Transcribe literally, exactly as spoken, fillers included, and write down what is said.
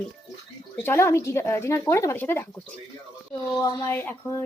তো চলো, আমি ডিনার করে তোমাদের সাথে দেখা করছি। তো আমার এখন।